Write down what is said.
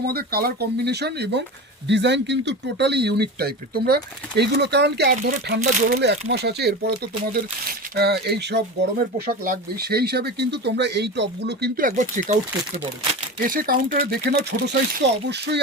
তোমাদের colour combination এবং design কিন্তু টোটালি ইউনিক টাইপের। তোমরা এইগুলো, কারণ কি আর ধরো ঠান্ডা জোর হলে এক মাস আছে, এরপরে তো তোমাদের এই সব গরমের পোশাক লাগবেই, সেই হিসাবে কিন্তু তোমরা এই টপগুলো কিন্তু একবার চেক আউট করতে পারো। এসে কাউন্টারে দেখে নাও, ছোটো সাইজ তো অবশ্যই।